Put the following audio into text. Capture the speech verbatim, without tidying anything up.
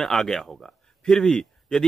आ गया होगा। फिर भी यदि।